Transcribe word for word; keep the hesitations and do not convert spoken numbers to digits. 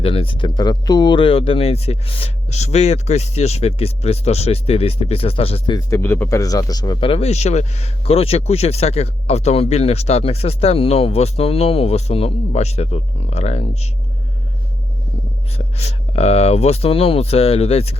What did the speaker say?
Одиниці температури, одиниці швидкості, швидкість при ста шістдесяти, після ста шістдесяти буде попереджати, що ви перевищили. Коротше, куча всяких автомобільних штатних систем, але в основному, в основному, бачите, тут range. Все. Е, В основному це людей цікавить.